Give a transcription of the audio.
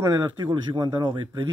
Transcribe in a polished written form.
Nell'articolo 59 è previsto.